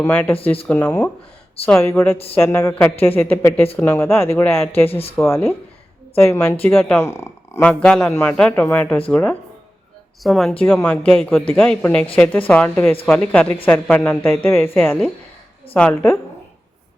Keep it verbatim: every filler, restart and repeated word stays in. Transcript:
Tomatoes తీసుకున్నాము. So అవి కూడా సన్నగా కట్ చేసి అయితే పెట్టేసుకున్నాం కదా, అది కూడా యాడ్ చేసేసుకోవాలి. సో ఇవి మంచిగా టమ్ మగ్గాలన్నమాట టొమాటోస్ కూడా. సో మంచిగా మగ్గాయి కొద్దిగా. ఇప్పుడు నెక్స్ట్ అయితే సాల్ట్ వేసుకోవాలి. కర్రీకి సరిపడినంత అయితే వేసేయాలి సాల్ట్.